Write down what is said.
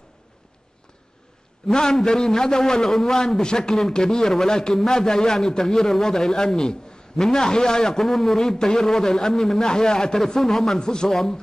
نعم دارين، هذا هو العنوان بشكل كبير، ولكن ماذا يعني تغيير الوضع الأمني؟ من ناحية يقولون نريد تغيير الوضع الأمني، من ناحية يعترفون هم أنفسهم.